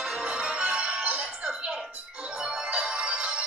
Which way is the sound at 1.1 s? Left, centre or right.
Centre.